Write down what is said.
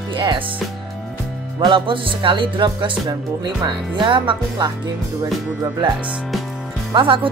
FPS. Walaupun sesekali drop ke 95, ya maklumlah game 2012. Maaf aku